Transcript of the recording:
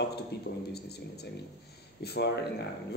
Talk to people in business units. I mean, if you are in a